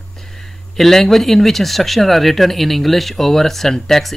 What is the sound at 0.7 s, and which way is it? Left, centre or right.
Speech, centre.